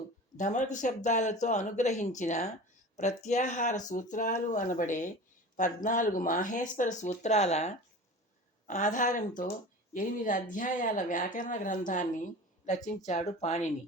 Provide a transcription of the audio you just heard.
ఢమరుక శబ్దాలతో అనుగ్రహించిన ప్రత్యాహార సూత్రాలు అనబడే 14 మాహేశ్వర సూత్రాల ఆధారంతో 8 అధ్యాయాల వ్యాకరణ గ్రంథాన్ని రచించాడు పాణిని.